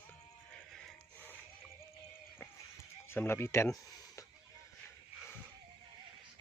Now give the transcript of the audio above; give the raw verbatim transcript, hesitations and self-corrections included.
สำหรับอีแตน